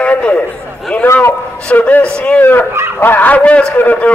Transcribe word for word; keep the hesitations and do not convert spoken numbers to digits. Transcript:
You know, so this year, I, I was going to do